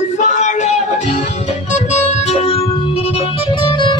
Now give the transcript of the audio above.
Fire.